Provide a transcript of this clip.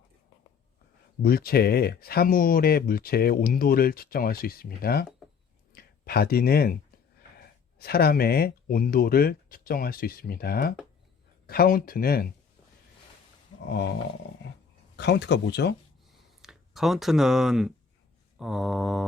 물체의 사물의 물체의 온도를 측정할 수 있습니다. Body는 사람의 온도를 측정할 수 있습니다. 카운트는 카운트가 뭐죠? 카운트는